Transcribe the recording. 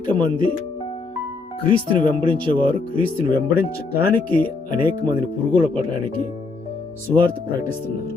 మంది క్రీస్తుని వెంబడించేవారు క్రీస్తుని వెంబడించటానికి అనేక మందిని పురుగులపడటానికి సువార్త ప్రకటిస్తున్నారు.